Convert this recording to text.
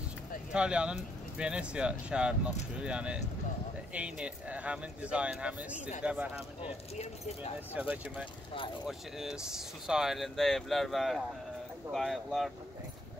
İtaliyanın Venesiya şəhərinə oxşuyur. Yəni eyni həmin dizayn, həmin stildə və həmin Venesiyada kimi o su sahilində evlər və qayıqlar.